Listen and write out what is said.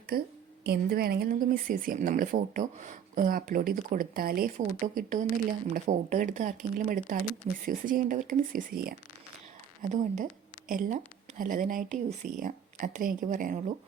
എന്ത് വേണമെങ്കിലും നമുക്ക് മിസ്യൂസ് ചെയ്യാം. നമ്മൾ ഫോട്ടോ അപ്ലോഡ് ചെയ്ത് കൊടുത്താലേ ഫോട്ടോ കിട്ടുമെന്നില്ല. നമ്മുടെ ഫോട്ടോ എടുത്ത് ആർക്കെങ്കിലും എടുത്താലും മിസ്യൂസ് ചെയ്യേണ്ടവർക്ക് മിസ്യൂസ് ചെയ്യാം. അതുകൊണ്ട് എല്ലാം നല്ലതിനായിട്ട് യൂസ് ചെയ്യാം. അത്രേ എനിക്ക് പറയാനുള്ളൂ.